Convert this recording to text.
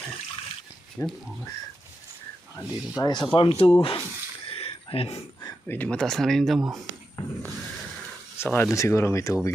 Yan, mga boss. Andito tayo sa farm 2. Ayan, medyo mataas na rin yung damo. Saka doon siguro may tubig.